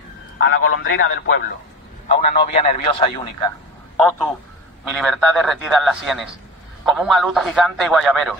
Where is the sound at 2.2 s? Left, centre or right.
Centre.